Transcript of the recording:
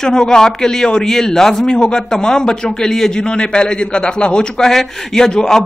होगा आपके लिए और ये लाजमी होगा तमाम बच्चों के लिए जिन्होंने पहले जिनका दाखिला हो चुका है या जो अब।